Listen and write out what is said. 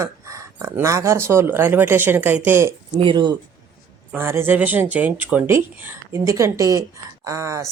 Nagarsol railway స్టేషన్కి అయితే మీరు రిజర్వేషన్ చేయించుకోండి. ఎందుకంటే.